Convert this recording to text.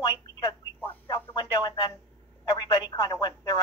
Point because we watched out the window and then everybody kind of went their